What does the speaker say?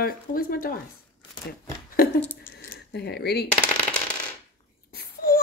Where's my dice? Yeah. Okay, ready?